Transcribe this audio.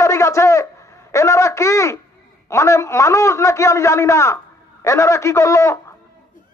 আছে, এনারা কি মানে মানুষ নাকি আমি জানি না। এনারা কি করলো?